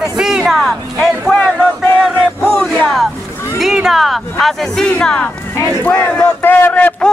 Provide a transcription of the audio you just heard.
Asesina, el pueblo te repudia. Dina, asesina, el pueblo te repudia.